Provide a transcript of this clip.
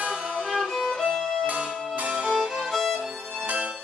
(no speech)